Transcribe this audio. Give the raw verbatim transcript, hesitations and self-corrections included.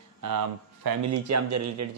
फॅमिलीचे आमच्या रिलेटेड.